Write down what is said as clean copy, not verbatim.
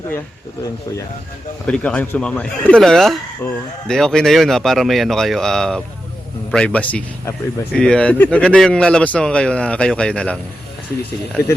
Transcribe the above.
Kuya, totoo yan, kuya. Pwede ka kayong sumama eh. Talaga? Oo. Hindi, okay na yun ha, para may ano kayo, privacy. Ah, privacy. Yan. Maganda yung lalabas naman kayo na kayo-kayo na lang. Ah, sige, sige. Pwede.